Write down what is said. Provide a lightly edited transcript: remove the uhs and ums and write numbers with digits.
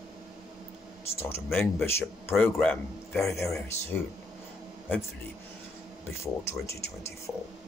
Start a membership program very, very soon. Hopefully before 2024.